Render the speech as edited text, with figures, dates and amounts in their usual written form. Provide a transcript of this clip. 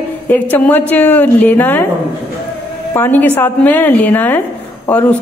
एक चम्मच लेना है, पानी के साथ में लेना है और उस।